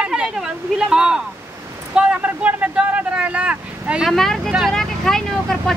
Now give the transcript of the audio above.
हां, पर हमर गोड़ में दर्द रहेला। हमार जे चोरा के खाई ना ओकर।